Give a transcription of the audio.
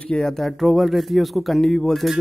किया जाता है। ट्रोवल रहती है उसको कन्नी भी बोलते हैं।